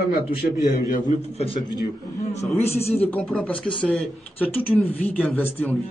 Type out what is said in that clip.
M'a touché, puis j'ai voulu faire cette vidéo. Oui, si, si, je comprends, parce que c'est toute une vie qui est investie en lui.